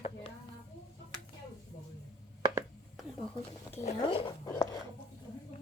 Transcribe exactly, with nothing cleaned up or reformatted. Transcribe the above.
먹어볼게요.